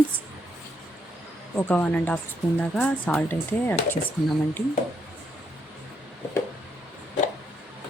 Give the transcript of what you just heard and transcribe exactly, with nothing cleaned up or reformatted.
ఒక one and half spoon దాకా salt అయితే యాడ్ చేసుకుందామండి.